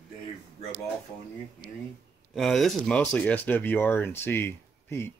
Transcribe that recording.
Dave rub off on you any? This is mostly SWR and C. Pete.